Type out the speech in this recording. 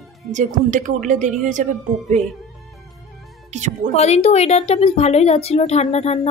যে ঘুম থেকে উঠলে দেরি হয়ে যাবে, বকবে কিছু। কদিন তো ওয়েদারটা বেশ ভালোই যাচ্ছিলো, ঠান্ডা ঠান্ডা।